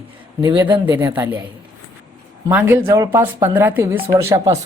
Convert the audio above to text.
निवेदन देण्यात आले आहे. मागील जवळपास 15 ते 20 वर्षापासून.